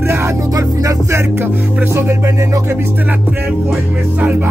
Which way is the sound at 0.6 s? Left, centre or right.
Right.